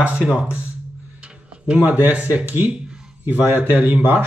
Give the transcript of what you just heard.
Aço inox. Uma desce aqui e vai até ali embaixo.